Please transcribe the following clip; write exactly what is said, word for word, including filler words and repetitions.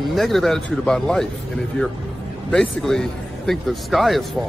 Negative attitude about life, and if you're basically think the sky is falling.